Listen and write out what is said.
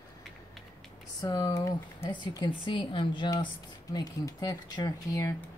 So as you can see, I'm just making texture here.